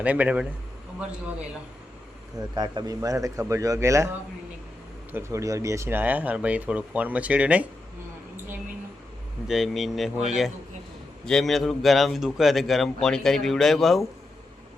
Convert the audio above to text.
નહીં બેઠા બેઠા. ખબર જોવા ગયેલા. તો કાકા બીમાર હતા, ખબર જોવા ગયેલા. દવાખાને ગયેલા. તો થોડી વાર બેસીને આવ્યા અને ભાઈ થોડું ફોનમાં છેડ્યો નહીં. જયમીનને હું ગયા. જયમીને થોડું ગરમ દુખે તો ગરમ પાણી કરી પીવડાવ્યું બાહુ.